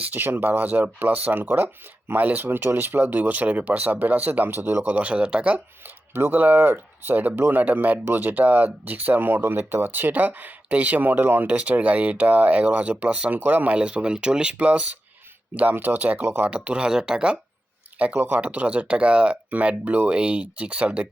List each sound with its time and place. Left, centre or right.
0.0 s speech: right
4.8 s speech: right
6.1 s speech: right
13.7 s speech: centre; by 16.5 s right
16.5 s speech: right
18.3 s speech: right